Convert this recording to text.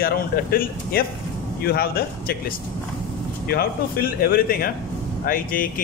Around till F you have the checklist. You have to fill everything, huh? IJK.